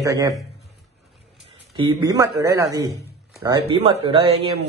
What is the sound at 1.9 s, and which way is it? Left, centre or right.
A man's voice, centre.